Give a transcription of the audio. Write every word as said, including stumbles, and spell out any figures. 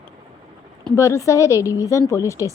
ભરૂચ શહેર એ division police station.